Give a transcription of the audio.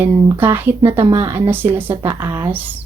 And kahit natamaan na sila sa taas,